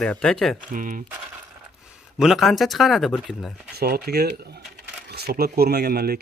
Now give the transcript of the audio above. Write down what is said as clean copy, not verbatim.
Chiqaryapti, aka. Buni qancha chiqaradi bir kunda? Soatiga hisoblab ko'rmaganman, lekin.